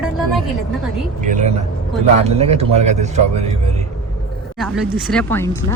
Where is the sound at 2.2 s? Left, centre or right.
Centre.